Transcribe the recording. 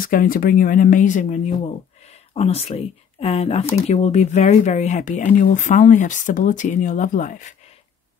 Going to bring you an amazing renewal, honestly. And I think you will be very, very happy, and you will finally have stability in your love life.